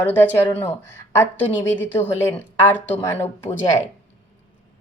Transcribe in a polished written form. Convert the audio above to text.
বরদাচরণও আত্মনিবেদিত হলেন আর্ত মানব পূজায়।